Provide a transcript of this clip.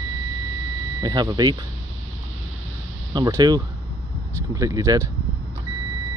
We have a beep. Number 2 is completely dead.